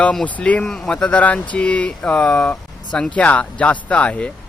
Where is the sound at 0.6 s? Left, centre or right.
Centre.